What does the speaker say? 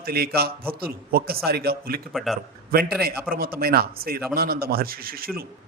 తెలియక భక్తులు ఒక్కసారిగా ఉలిక్కిపడ్డారు. వెంటనే అప్రమత్తమైన శ్రీ రమణానంద మహర్షి శిష్యులు.